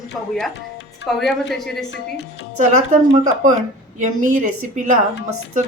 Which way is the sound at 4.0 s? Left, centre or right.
Right.